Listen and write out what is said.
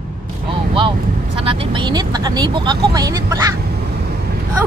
Oh, wow. Saan natin mainit? Nakanibok ako. Mainit pala. Oh.